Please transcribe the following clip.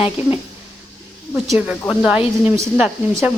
ಹಾಕಿ ಮುಚ್ಚಿಡಬೇಕು. ಒಂದು 5 ನಿಮಿಷದಿಂದ 10 ನಿಮಿಷ.